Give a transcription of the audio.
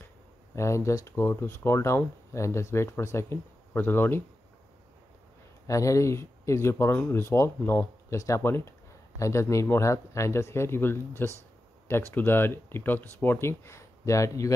And just go to scroll down and just wait for a second for the loading. And here is your problem resolved? No, just tap on it and just need more help. And just here you will just text to the TikTok support team that you